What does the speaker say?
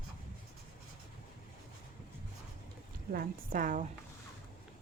หลานสาว